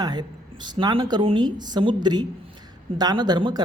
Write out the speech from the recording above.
आहेत. स्नान करुनी समुद्री दानधर्म.